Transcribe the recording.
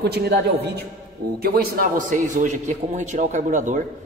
Continuidade ao vídeo, o que eu vou ensinar a vocês hoje aqui é como retirar o carburador.